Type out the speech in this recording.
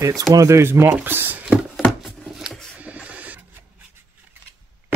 It's one of those mops.